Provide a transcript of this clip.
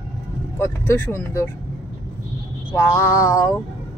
কত সুন্দর, ওয়াও।